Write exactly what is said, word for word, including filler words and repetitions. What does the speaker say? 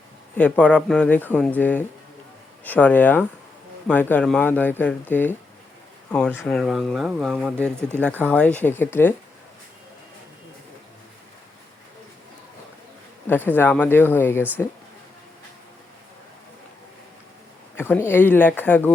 এরপর আপনারা দেখুন যে সরেয়া ময়কার মা দয়কার দে আমার সোনার বাংলা, বা আমাদের যদি লেখা হয় সেক্ষেত্রে দেখা যায় আমাদেরও হয়ে গেছে। এখন এই লেখাগুলো।